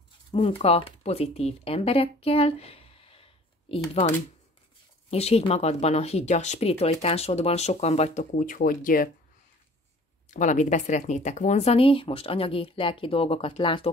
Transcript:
Munka pozitív emberekkel, így van. És higgy magadban, higgy a spiritualitásodban, sokan vagytok úgy, hogy valamit beszeretnétek vonzani, most anyagi, lelki dolgokat látok.